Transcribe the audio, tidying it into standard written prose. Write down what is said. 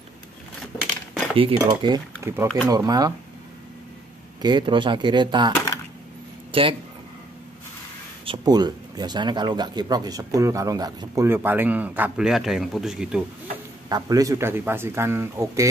Di kiproke normal. Oke, terus akhirnya tak cek sepul. Biasanya kalau nggak kiprok ya sepul, kalau nggak sepul ya paling kabelnya ada yang putus gitu. Kabelnya sudah dipastikan oke.